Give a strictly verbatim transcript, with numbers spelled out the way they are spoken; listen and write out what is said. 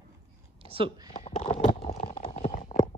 So.